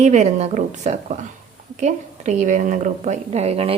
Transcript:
വരുന്ന ഗ്രൂപ്പ്സ് ആക്കുക. ഓക്കെ, 3 വരുന്ന ഗ്രൂപ്പായി ഡയഗണൽ.